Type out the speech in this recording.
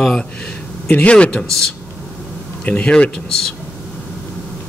Inheritance. Inheritance.